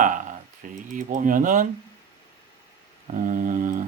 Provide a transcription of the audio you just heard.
여기 보면은.